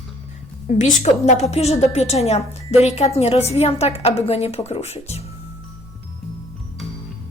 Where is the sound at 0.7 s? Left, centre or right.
Left.